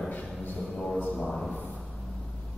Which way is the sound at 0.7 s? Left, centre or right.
Centre.